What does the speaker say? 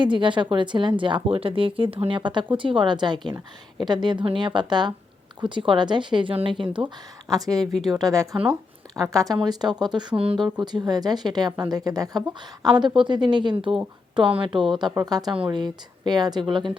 জিজ্ঞাসা করেছিলেন যে আপু এটা দিয়ে কি ধনিয়া পাতা কুচি করা যায় কিনা। এটা দিয়ে ধনিয়া পাতা কুচি করা যায়, সেই জন্যই কিন্তু আজকের এই ভিডিওটা দেখানো। আর কাঁচামরিচটাও কত সুন্দর কুচি হয়ে যায় সেটাই আপনাদেরকে দেখাবো। আমাদের প্রতিদিনই কিন্তু টমেটো, তারপর কাঁচামরিচ, পেঁয়াজ এগুলো কিন্তু।